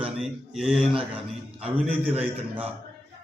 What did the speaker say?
కానీ ఏ అయినా కానీ అవినీతి రహితంగా.